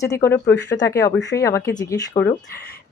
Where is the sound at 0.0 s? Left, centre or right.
Centre.